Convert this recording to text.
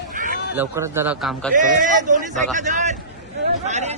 लवकरच जरा कामकाज करू. बघा.